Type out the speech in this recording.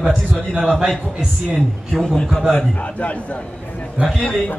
Batizwa jina la Michael Essien, kiungo mkabaji, lakini.